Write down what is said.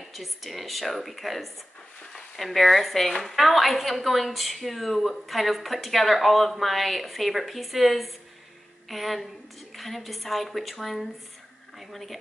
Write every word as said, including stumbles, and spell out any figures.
Just didn't show because embarrassing. Now I think I'm going to kind of put together all of my favorite pieces and kind of decide which ones I want to get.